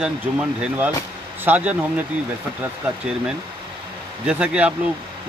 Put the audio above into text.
Juman Dhenwal, Sajan homunity welfare trust का chairman. जैसा कि आप लोग